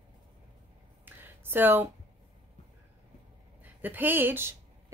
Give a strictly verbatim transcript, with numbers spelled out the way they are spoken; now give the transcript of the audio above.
So the page